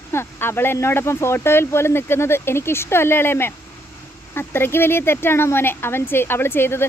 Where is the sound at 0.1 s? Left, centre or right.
Left.